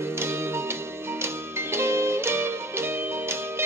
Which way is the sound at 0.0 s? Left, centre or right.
Right.